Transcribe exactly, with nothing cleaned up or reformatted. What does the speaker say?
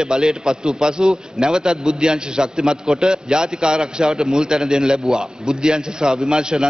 බලයට පත් වූ පසු නැවතත් බුද්ධි අංශ ශක්තිමත් කොට ජාතික ආරක්ෂාවට මුල් තැන දෙනු ලැබුවා. බුද්ධි අංශ සහ විමර්ශන.